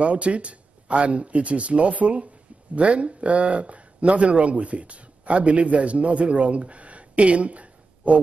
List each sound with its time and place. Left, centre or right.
0.0 s speech: right